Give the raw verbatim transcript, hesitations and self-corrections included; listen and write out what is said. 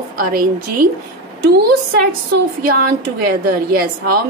Arranging two sets of yarn together. Yes, how